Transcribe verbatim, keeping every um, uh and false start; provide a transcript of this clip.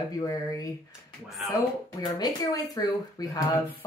February. Wow. So we are making our way through. We have